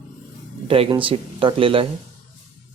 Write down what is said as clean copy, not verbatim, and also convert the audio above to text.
Dragon seed टाकलेलं आहे.